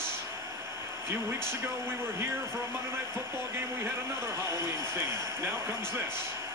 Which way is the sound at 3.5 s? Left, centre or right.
Right.